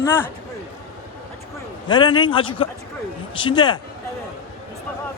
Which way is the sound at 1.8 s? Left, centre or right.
Centre.